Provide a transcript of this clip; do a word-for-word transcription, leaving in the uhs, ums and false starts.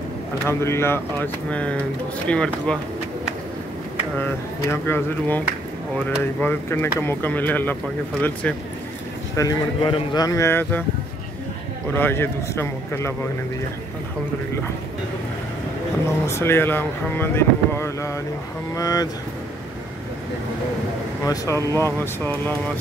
अल्हम्दुलिल्लाह आज मैं दूसरी मरतबा यहाँ पे हाज़िर हुआ हूँ और इबादत करने का मौका मिला अल्लाह पाक के फ़ज़ल से। पहली मरतबा रमज़ान में आया था और आज ये दूसरा मौका अल्लाह पाक ने दिया है अल्हम्दुलिल्लाह। अल्लाहुम्मा सल्ली अला मुहम्मद व अला आलि मुहम्मद। माशाअल्लाह माशाअल्लाह।